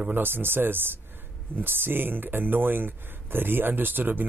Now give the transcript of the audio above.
Rabbi Nosson says, seeing and knowing that he understood Rabbi